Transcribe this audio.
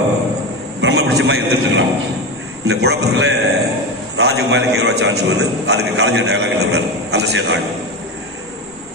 பிரம்ம பிடிச்ச மாதிரி இருந்துட்டு இருக்கிறான். இந்த குழப்பத்தில் ராஜகுமாரி ஹீரோ சான்ஸ் வருது. அதுக்கு கலைஞர் டயலாக் எழுதுறாரு. அந்த சைடு ஆகும்.